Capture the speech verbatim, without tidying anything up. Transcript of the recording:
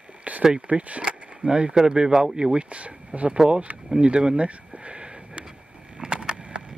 Steep bits. Now you've got to be about your wits, I suppose, when you're doing this.